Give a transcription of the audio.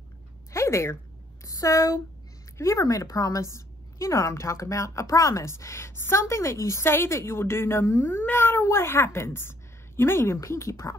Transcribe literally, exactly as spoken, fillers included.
Hey there. So, have you ever made a promise? You know what I'm talking about. A promise. Something that you say that you will do no matter what happens. You may even pinky promise.